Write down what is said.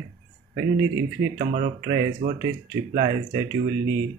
When you need infinite number of trays, what it replies that you will need.